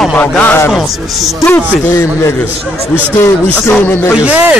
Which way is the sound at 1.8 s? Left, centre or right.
Left.